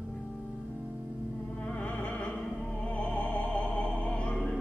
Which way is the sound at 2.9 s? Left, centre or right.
Left.